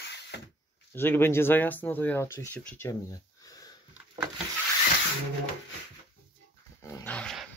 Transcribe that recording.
Jeżeli będzie za jasno, to ja oczywiście przyciemnię. Dobra.